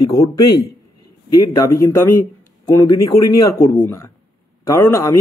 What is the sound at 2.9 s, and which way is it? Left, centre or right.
Speech, left.